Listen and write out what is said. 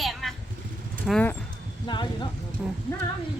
งนะ ฮะ หนาวอยู่เนาะ หนาวนี่